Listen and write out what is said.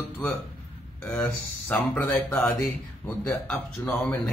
सांप्रदायिकता आदि मुद्दे अब चुनाव में नहीं।